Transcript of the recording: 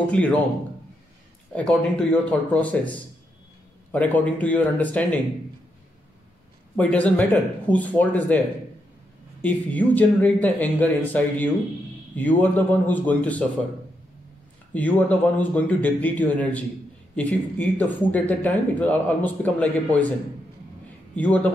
Totally wrong according to your thought process or according to your understanding. But it doesn't matter whose fault is there. If you generate the anger inside you, you are the one who's going to suffer. You are the one who's going to deplete your energy. If you eat the food at the time, it will almost become like a poison. You are the